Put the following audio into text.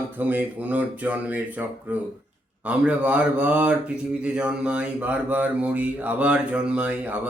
মাধ্যমে পুনর্জন্মের চক্র। আমরা বারবার পৃথিবীতে জন্মাই, বারবার মরি, আবার জন্মাই, আবার।